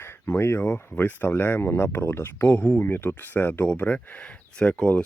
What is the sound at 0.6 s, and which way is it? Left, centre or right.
Speech, left.